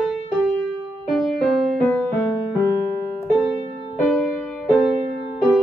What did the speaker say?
(no speech)